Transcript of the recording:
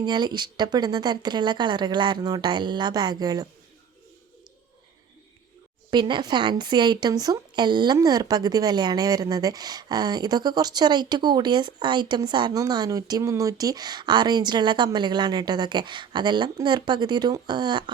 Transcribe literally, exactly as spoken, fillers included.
കഴിഞ്ഞാൽ ഇഷ്ടപ്പെടുന്ന തരത്തിലുള്ള കളറുകളായിരുന്നു കേട്ടോ എല്ലാ ബാഗുകളും. പിന്നെ ഫാൻസി ഐറ്റംസും എല്ലാം നേർപകുതി വിലയാണ് വരുന്നത്. ഇതൊക്കെ കുറച്ച് റേറ്റ് കൂടിയ ഐറ്റംസ് ആയിരുന്നു. നാനൂറ്റി മുന്നൂറ്റി ആ റേഞ്ചിലുള്ള കമ്മലുകളാണ് കേട്ടോ ഇതൊക്കെ. അതെല്ലാം നേർപകുതി ഒരു.